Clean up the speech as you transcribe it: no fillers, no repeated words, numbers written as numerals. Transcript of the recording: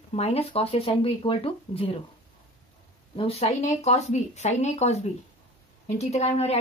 Minus cos A sin B equal to zero. Now sin A cos B, sin A cos B यांची इथे काय होणार आहे?